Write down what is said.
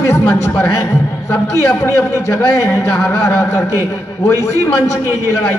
इस मंच पर हैं, सबकी अपनी अपनी जगहें हैं जहां रह रह करके वो इसी मंच के लिए लड़ाई।